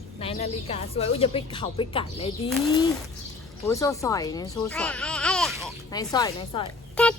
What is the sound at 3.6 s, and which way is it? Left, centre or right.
A woman's voice, centre.